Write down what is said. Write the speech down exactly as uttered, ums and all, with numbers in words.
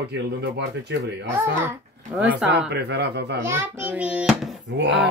Ok, îl dăm deoparte, ce vrei? Asta? Ăsta. Asta preferata ta, nu? Ia. Wow!